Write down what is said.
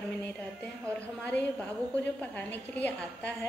में नहीं रहते हैं। और हमारे बाबू को जो पढ़ाने के लिए आता है।